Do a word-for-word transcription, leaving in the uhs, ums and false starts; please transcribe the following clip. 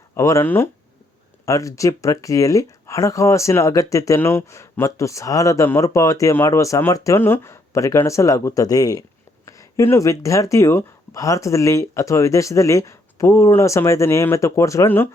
ಅವರನ್ನು ಅರ್ಜಿ ಪ್ರಕ್ರಿಯೆಯಲ್ಲಿ ಹಣಕಾಸಿನ ಅಗತ್ಯತೆಯನ್ನು ಮತ್ತು ಸಾಲದ ಮರುಪಾವತಿ ಮಾಡುವ ಸಾಮರ್ಥ್ಯವನ್ನು ಪರಿಗಣಿಸಲಾಗುತ್ತದೆ. ಇನ್ನು ವಿದ್ಯಾರ್ಥಿಯು ಭಾರತದಲ್ಲಿ ಅಥವಾ ವಿದೇಶದಲ್ಲಿ ಪೂರ್ಣ ಸಮಯದ ನಿಯಮಿತ ಕೋರ್ಸ್ಗಳನ್ನು.